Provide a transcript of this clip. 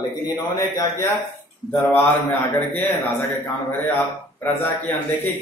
लेकिन इन्होंने क्या किया, दरबार में आकर के राजा के कान भरे, आप प्रजा की अनदेखी।